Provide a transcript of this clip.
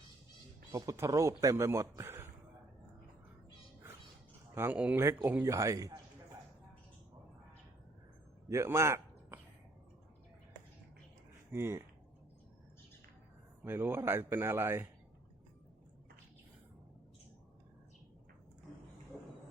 พระพุทธรูปเต็มไปหมด ทั้งองค์เล็กองค์ใหญ่ เยอะมาก นี่ ไม่รู้อะไรเป็นอะไร